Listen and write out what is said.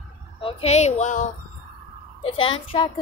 Okay, well, if Amtrak